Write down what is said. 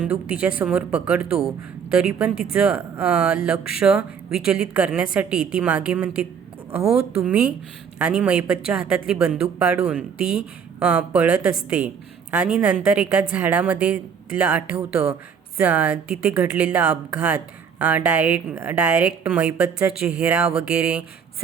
बंदूक तिच्यासमोर पकडतो, तरी पण तिचं लक्ष विचलित करण्यासाठी ती मागे म्हणते, हो तुम्ही, आणि महिपतच्या हातातली बंदूक पाडून ती पळत असते. आणि नंतर एका झाडामध्ये तिला आठवतं तिथे घडलेला अपघात, डायरेक्ट महिपतचा चेहरा वगैरे.